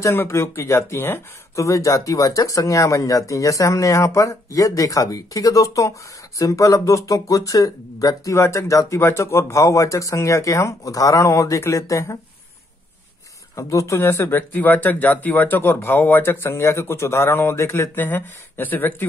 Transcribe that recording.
में प्रयोग की जाती हैं तो वे जातिवाचक संज्ञा बन जाती हैं, जैसे हमने यहाँ पर ये देखा भी। ठीक है दोस्तों, सिंपल। अब दोस्तों कुछ व्यक्तिवाचक, जातिवाचक और भाववाचक संज्ञा के हम उदाहरण और देख लेते हैं। अब दोस्तों जैसे व्यक्तिवाचक, जातिवाचक और भाववाचक संज्ञा के कुछ उदाहरण और देख लेते हैं। जैसे व्यक्ति।